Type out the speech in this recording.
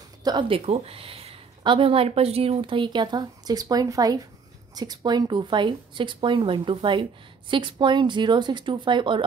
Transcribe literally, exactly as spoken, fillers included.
तो अब देखो, अब हमारे पास जी रूट था, ये क्या था, six point five, six point two five, six point one two five, six point zero six two five और।